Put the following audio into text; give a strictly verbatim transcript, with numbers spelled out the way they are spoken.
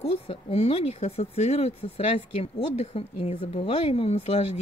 Коса у многих ассоциируется с райским отдыхом и незабываемым наслаждением.